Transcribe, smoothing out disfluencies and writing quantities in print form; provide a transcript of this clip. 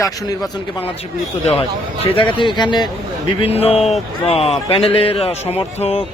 ডাকসু নির্বাচনকে বাংলাদেশে গুরুত্ব দেওয়া হয়। সেই জায়গা থেকে এখানে বিভিন্ন প্যানেলের সমর্থক।